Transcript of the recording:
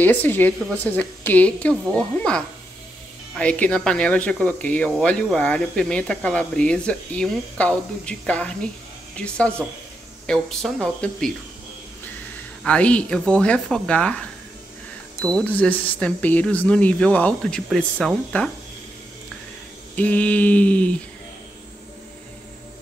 Desse jeito pra vocês verem o que que eu vou arrumar. Aí aqui na panela eu já coloquei óleo, alho, pimenta calabresa e um caldo de carne de sazon. É opcional o tempero. Aí eu vou refogar todos esses temperos no nível alto de pressão, tá? E